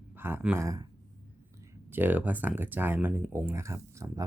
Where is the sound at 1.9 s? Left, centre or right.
Centre.